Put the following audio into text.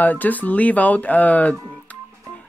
Just leave out.